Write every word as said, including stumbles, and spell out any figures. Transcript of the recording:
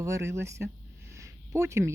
Варилася. Потім.